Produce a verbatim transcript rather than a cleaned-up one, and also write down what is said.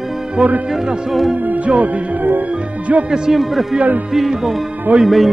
¿Por qué razón yo digo, yo que siempre fui altivo, hoy me